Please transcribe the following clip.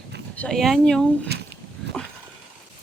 So, ayan yung